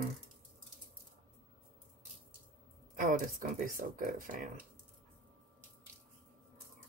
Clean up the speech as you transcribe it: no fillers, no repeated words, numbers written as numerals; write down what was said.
Oh, this is going to be so good, fam.